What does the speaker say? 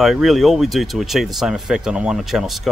So really all we do to achieve the same effect on a one-channel scope